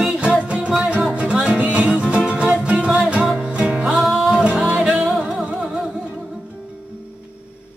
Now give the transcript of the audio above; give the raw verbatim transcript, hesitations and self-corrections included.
I see my heart, I see you see, I see my heart, how high.